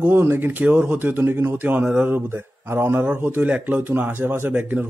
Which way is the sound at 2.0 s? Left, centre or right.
Right.